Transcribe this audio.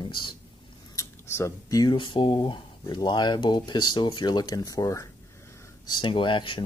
It's a beautiful, reliable pistol if you're looking for single action.